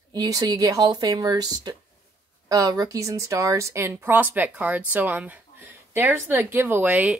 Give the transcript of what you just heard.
So you get Hall of Famers, rookies and stars, and prospect cards. So there's the giveaway.